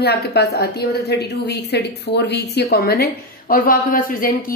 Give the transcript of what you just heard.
आपके पास आती है, मतलब 32 वीक्स, 34 वीक्स ये कॉमन है, और वो आपके पास प्रेजेंट की।